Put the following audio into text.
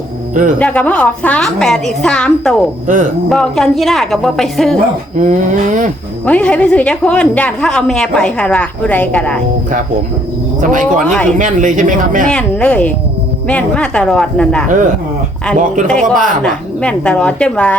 เออ แล้วก็มาออก38อีกสามโต เออ บอกจันจิราก็บ่ไปซื้อ อืม บ่มีใครไปซื้อจักคนย่านเขาเอาแม่ไปค่ะว่าผู้ใดก็ได้ ครับผม สมัยก่อนนี่คือแม่นเลยใช่ไหมครับแม่ แม่นเลย แม่นมาตลอดนั่นน่ะ เออ อัน บอกจนเขาก็บ้า แต่ก่อนน่ะ แม่นตลอดจนว่า